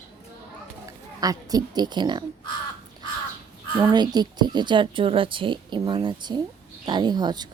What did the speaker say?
আর্থিক দেখে না, মনের দিক থেকে যার জোর আছে, ইমান আছে, তারই হজ।